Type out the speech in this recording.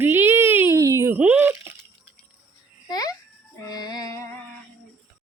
হুম। হ্যাঁ।